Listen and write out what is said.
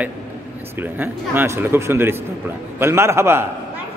স্কুলে। হ্যাঁ, মাশাআল্লাহ, খুব সুন্দর হয়েছে তোমার পড়া। বল মারহাবা।